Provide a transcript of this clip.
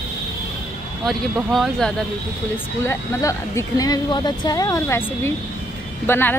और ये बहुत ज़्यादा ब्यूटीफुल स्कूल है, मतलब दिखने में भी बहुत अच्छा है और वैसे भी बनारस।